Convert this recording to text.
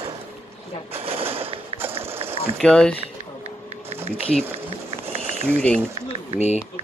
Because you keep shooting me.